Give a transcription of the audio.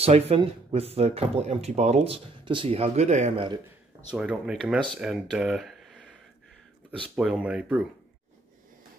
Siphon with a couple of empty bottles to see how good I am at it, so I don't make a mess and spoil my brew.